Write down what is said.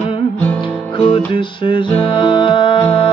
खुद से।